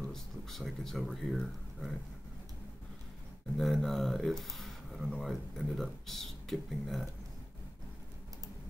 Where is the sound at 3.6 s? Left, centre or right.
Centre.